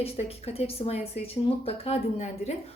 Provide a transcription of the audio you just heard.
5 dakika tepsi mayası için mutlaka dinlendirin.